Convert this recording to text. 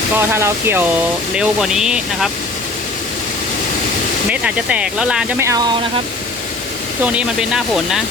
ก็ถ้าเราเกี่ยวเร็วกว่านี้นะครับ เม็ดอาจจะแตกแล้วลานจะไม่เอานะครับ ช่วงนี้มันเป็นหน้าฝนนะ